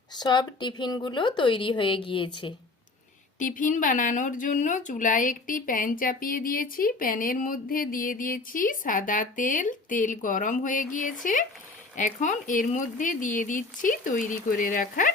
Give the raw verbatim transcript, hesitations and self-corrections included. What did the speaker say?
সব টিফিনগুলো তৈরি হয়ে গিয়েছে। টিফিন বানানোর জন্য চুলায় একটি প্যান চাপিয়ে দিয়েছি। প্যানের মধ্যে দিয়ে দিয়েছি সাদা তেল। তেল গরম হয়ে গিয়েছে। এখন এর মধ্যে দিয়ে দিচ্ছি তৈরি করে রাখা।